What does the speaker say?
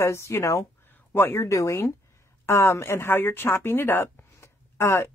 You know what you're doing and how you're chopping it up.